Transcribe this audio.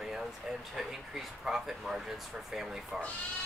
And to increase profit margins for family farms.